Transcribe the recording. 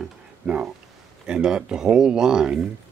Now, and that the whole line.